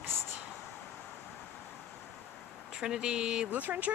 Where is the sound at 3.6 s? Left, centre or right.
Right.